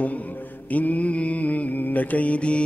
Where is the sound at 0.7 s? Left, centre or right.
Left.